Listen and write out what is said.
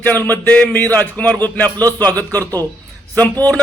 चॅनलमध्ये मी राजकुमार गोपने आपलं स्वागत करतो. संपूर्ण.